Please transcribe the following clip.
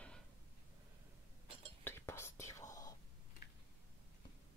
Dispositivo.